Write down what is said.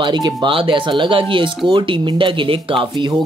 पारी के बाद ऐसा लगा कि यह स्कोर टीम इंडिया के लिए काफी हो।